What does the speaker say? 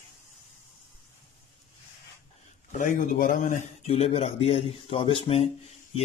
कढ़ाई को दोबारा मैंने चूल्हे पे रख दिया है जी। तो अब इसमें ये।